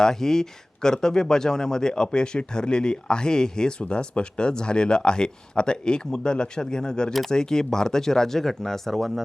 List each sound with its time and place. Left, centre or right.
0.0 s speech: centre